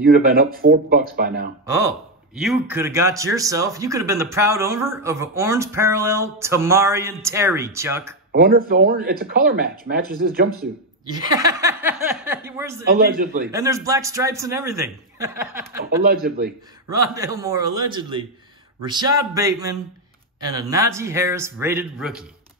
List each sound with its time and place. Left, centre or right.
0.0 s speech: right
1.7 s a man's voice: centre
8.3 s speech: right
11.2 s a man's voice: centre
13.0 s a man's voice: right
13.5 s a man's voice: centre
15.8 s speech: right
16.9 s a man's voice: centre